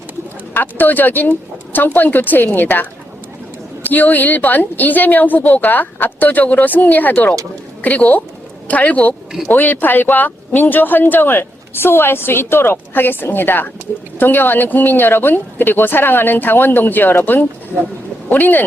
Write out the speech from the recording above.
압도적인 정권 교체입니다. 기호 1번 이재명 후보가 압도적으로 승리하도록, 그리고 결국 5.18과 민주헌정을 수호할 수 있도록 하겠습니다. 존경하는 국민 여러분, 그리고 사랑하는 당원 동지 여러분, 우리는